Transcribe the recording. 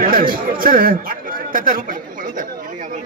Sir.